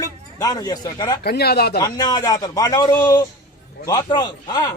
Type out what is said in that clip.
దానం చేస్తారు కదా. కన్యాదాతలు. కన్యాదాతలు వాళ్ళెవరు? గోత్రం.